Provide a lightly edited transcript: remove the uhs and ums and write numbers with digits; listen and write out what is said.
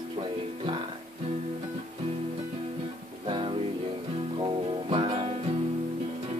Straight line. Burying a coal mine.